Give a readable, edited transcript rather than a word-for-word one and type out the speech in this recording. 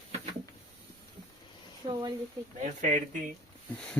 Şövalye tek. Ben Ferdi.